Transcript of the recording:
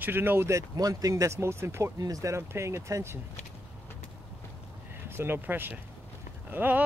You to know that one thing that's most important is that I'm paying attention. So no pressure.